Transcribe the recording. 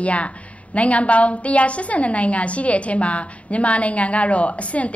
ရ နိုင်ငံပေါင်း 182 နိုင်ငံရှိတဲ့အထဲမှာ မြန်မာနိုင်ငံကတော့ အဆင့်